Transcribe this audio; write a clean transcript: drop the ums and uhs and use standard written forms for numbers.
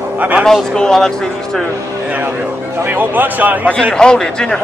I mean, I'm old school. I like CDs too. Yeah. I mean, old Buckshot. Like you can hold it. It's in your